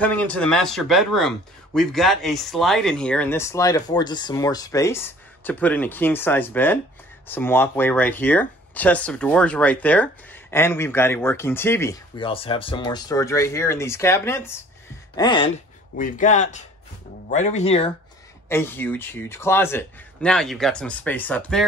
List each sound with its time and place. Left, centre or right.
0.0 s speech: centre
16.0 s speech: left
18.5 s speech: centre